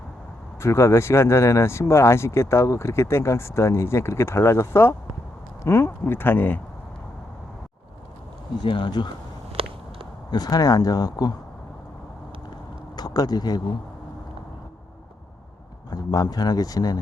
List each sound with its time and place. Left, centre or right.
0.6 s speech: left
8.6 s speech: left
10.3 s speech: left
13.0 s speech: left
15.9 s speech: left